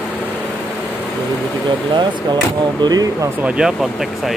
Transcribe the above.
2013, kalau mau beli langsung aja kontak saya.